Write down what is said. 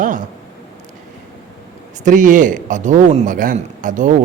ஸ்திரீயே, அதோ உன் மகன், அதோ.